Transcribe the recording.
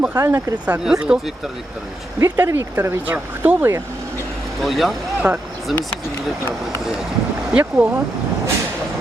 Михайлівна Крицак. Ви хто? Меня зовут Виктор Викторович. Віктор Вікторович. Да. Хто ви? Кто я? Так. Заместитель директора предприятия. Якого?